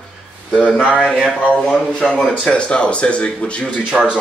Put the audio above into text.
The 9 amp hour one, which I'm going to test out. It says it which usually charges